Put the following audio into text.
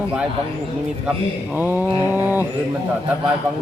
หวายฝังลูกนิมิตครับ โอ้ มื้ออื่นมันจะตัดหวายฝัง